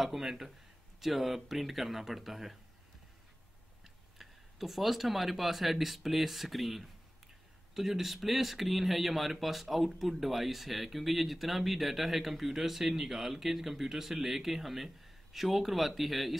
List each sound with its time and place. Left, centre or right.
0.0 s speech: centre
3.8 s speech: centre